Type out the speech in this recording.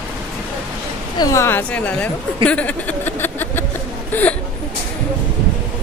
মা আসে না দেখো।